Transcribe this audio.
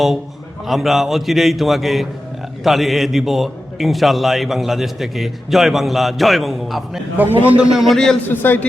আমরা অচিরেই তোমাকে তাড়িয়ে দিব ইনশাল্লাহ এই বাংলাদেশ থেকে। জয় বাংলা, জয় বঙ্গবন্ধু। Bangabandhu Memorial society.